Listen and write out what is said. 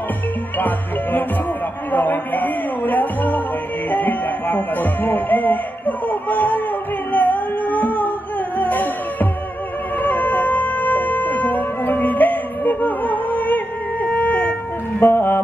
บ้านที่เคย ลุงชุบเราไม่มีที่อยู่แล้วพ่อ ไม่มีที่จะพัก ขอโทษลูก พ่อบ้านเราไปแล้วลูก พ่อไม่มีที่อยู่ บา